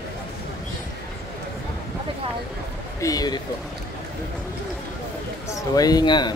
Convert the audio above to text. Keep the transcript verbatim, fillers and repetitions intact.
Beautiful. สวยงาม.